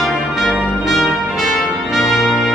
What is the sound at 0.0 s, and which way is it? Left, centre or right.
Music, centre.